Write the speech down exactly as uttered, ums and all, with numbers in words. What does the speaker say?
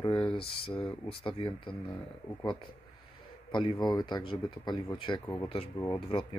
Z, ustawiłem ten układ paliwowy tak, żeby to paliwo ciekło, bo też było odwrotnie.